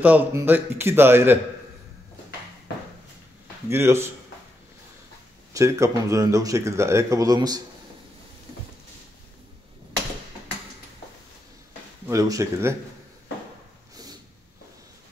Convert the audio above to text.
Altında iki daire. Giriyoruz. Çelik kapımızın önünde bu şekilde ayakkabılığımız. Böyle bu şekilde.